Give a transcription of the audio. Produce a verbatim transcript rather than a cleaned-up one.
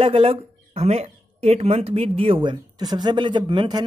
अलग अलग हमें एट मंथ भी दिए हुए हैं। तो सबसे पहले जब मंथ है।